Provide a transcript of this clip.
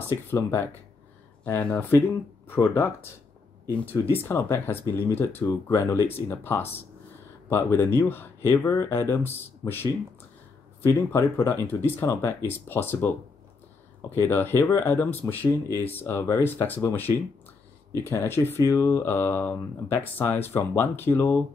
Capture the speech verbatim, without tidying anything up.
Plastic film bag, and uh, filling product into this kind of bag has been limited to granulates in the past. But with the new Haver Adams machine, filling powdery product into this kind of bag is possible. Okay, the Haver Adams machine is a very flexible machine. You can actually fill um, bag size from one kilo.